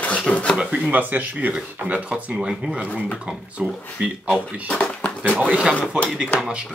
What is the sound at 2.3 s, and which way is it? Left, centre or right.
Speech, centre.